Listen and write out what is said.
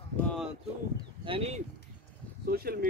Through any social media.